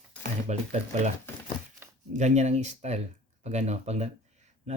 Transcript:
Ay, baliktad pala. Ganyan ang style. Pag ano, pag na,